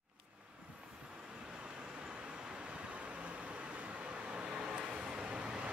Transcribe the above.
(no speech)